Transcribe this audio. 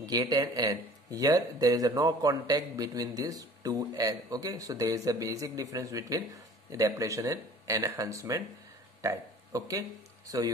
Gate and N. Here there is a no contact between these two N. Okay, so there is a basic difference between depletion and enhancement type. Okay, so you